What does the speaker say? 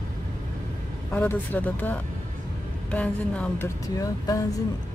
Arada sırada da benzin aldırtıyor. Benzin.